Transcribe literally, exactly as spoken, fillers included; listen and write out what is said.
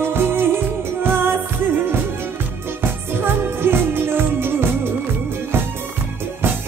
빈 가슴 삼킨 눈물.